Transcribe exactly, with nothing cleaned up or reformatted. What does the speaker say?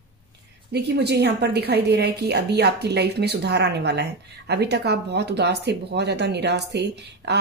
देखिए, मुझे यहाँ पर दिखाई दे रहा है कि अभी आपकी लाइफ में सुधार आने वाला है। अभी तक आप बहुत उदास थे, बहुत ज़्यादा निराश थे।